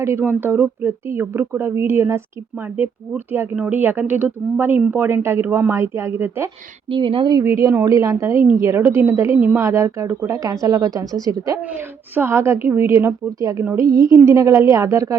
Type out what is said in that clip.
ಇರುವಂಥವ್ರು ಪ್ರತಿಯೊಬ್ಬರು ಕೂಡ ವಿಡಿಯೋನ ಸ್ಕಿಪ್ ಮಾಡದೆ ಪೂರ್ತಿಯಾಗಿ ನೋಡಿ, ಯಾಕಂದರೆ ಇದು ತುಂಬಾ ಇಂಪಾರ್ಟೆಂಟ್ ಆಗಿರುವ ಮಾಹಿತಿ ಆಗಿರುತ್ತೆ. ನೀವೇನಾದರೂ ಈ ವಿಡಿಯೋ ನೋಡಲಿಲ್ಲ ಅಂತಂದರೆ ಇನ್ನು 2 ದಿನದಲ್ಲಿ ನಿಮ್ಮ ಆಧಾರ್ ಕಾರ್ಡು ಕೂಡ ಕ್ಯಾನ್ಸಲ್ ಆಗೋ ಚಾನ್ಸಸ್ ಇರುತ್ತೆ. ಸೊ ಹಾಗಾಗಿ ವಿಡಿಯೋನ ಪೂರ್ತಿಯಾಗಿ ನೋಡಿ. ಈಗಿನ ದಿನಗಳಲ್ಲಿ ಆಧಾರ್ ಕಾರ್ಡ್.